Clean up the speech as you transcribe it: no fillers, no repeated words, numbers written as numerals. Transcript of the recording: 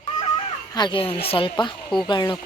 ಹಾಗೆ ಒಂದು ಸ್ವಲ್ಪ ಹೂಗಳನ್ನೂ.